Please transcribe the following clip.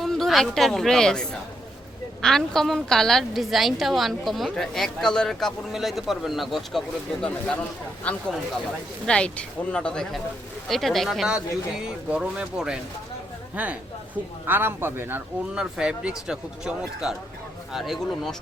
সুন্দর একটা Uncommon colour dress, এটা। আনকমন কালার, ডিজাইনটাও আনকমন। এটা এক কালারের কাপড় মেলাইতে পারবেন না গজ কাপড়ের দোকানে, কারণ uncommon colour. Right. ওড়নাটা দেখেন, এটা দেখেন। ওড়নাটা যদি গরমে পরেন, হ্যাঁ, খুব আরাম পাবেন। আর ওড়নার ফ্যাব্রিক্সটা খুব চমৎকার। আর এগুলো নষ্ট।